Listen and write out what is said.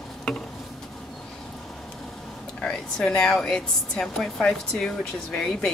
Alright, so now it's 10.52, which is very